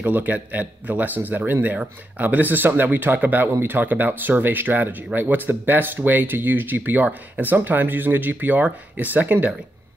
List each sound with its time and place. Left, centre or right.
0.0 s speech: right